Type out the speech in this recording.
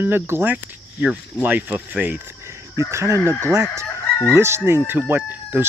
Neglect your life of faith. You kind of neglect listening to what those